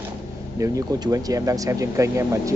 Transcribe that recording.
Nếu như cô chú anh chị em đang xem trên kênh em mà chưa.